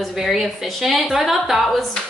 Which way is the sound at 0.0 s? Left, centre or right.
Centre.